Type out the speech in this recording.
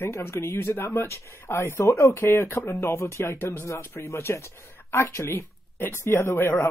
Think I was going to use it that much. I thought, okay, a couple of novelty items and that's pretty much it. Actually, it's the other way around.